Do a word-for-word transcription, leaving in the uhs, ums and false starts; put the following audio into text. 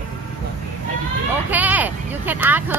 โอเค You can ask her.